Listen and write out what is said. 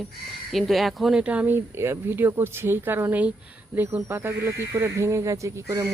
কিন্তু এখন এটা আমি ভিডিও করছি এই কারণেই, দেখুন পাতাগুলো কি করে ভেঙে গেছে, কি করে।